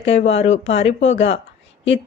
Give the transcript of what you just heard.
వారు పారిపోగా.